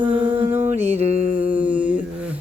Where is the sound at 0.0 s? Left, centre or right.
Right.